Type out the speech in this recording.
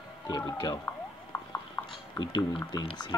There we go. We're doing things here.